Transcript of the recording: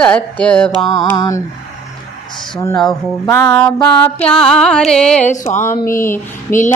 सत्यवान। सुनहु बाबा प्यारे स्वामी मिला।